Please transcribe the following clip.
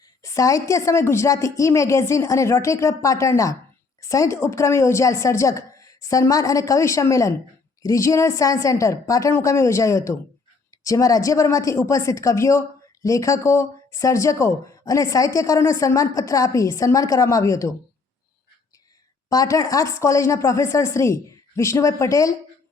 સાહિત્ય સમય ગુજરાતી ઈ મેગેઝિન અને રોટરી ક્લબ પાટણના સંયુક્ત ઉપક્રમે યોજાયેલ સર્જક સન્માન અને કવિ સંમેલન regional science centre, Patan મુકામે યોજાયું હતું, જેમાં રાજ્યભરમાંથી ઉપસ્થિત કવિઓ, લેખકો, સર્જકો અને સાહિત્યકારોને સન્માનપત્ર આપી સન્માન કરવામાં આવ્યું હતું. પાટણ આર્ટ્સ કોલેજના પ્રોફેસર શ્રી વિષ્ણુભાઈ પટેલ.